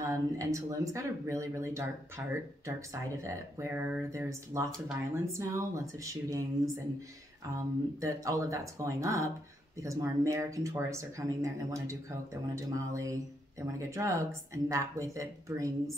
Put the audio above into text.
And Tulum's got a really, really dark side of it, where there's lots of violence now, lots of shootings, and that all of that's going up because more American tourists are coming there and they want to do coke, they want to do Molly, they want to get drugs, and that with it brings